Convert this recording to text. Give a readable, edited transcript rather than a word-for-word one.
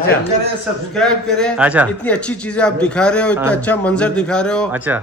Like करें, subscribe करें। अच्छा। इतनी अच्छी चीजें आप दिखा रहे हो, इतना अच्छा मंजर दिखा रहे हो। अच्छा।